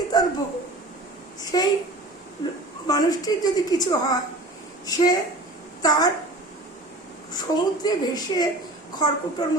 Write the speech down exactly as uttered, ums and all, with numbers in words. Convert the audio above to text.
তার বউ, সেই মানুষটির যদি কিছু হয়, সে তার সমুদ্রে ভেসে খড়কুটোর।